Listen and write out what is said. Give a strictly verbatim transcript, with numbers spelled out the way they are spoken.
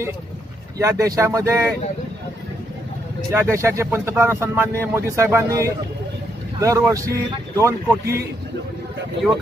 या देशामध्ये या देशाचे पंतप्रधान सन्माननीय मोदी साहेबांनी दरवर्षी दोन कोटी युवक.